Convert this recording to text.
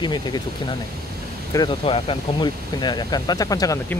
느낌이 되게 좋긴 하네. 그래서 더 약간 건물이 그냥 약간 반짝반짝한 느낌?